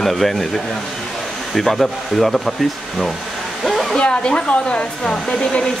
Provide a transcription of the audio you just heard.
In a van, is it? Yeah. With other puppies? No. Yeah, they have other as well. Baby.